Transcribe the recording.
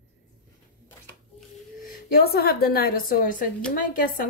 You also have the Knight of Swords, so you might get some